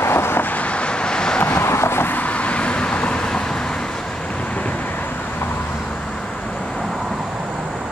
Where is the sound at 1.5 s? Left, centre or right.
Left.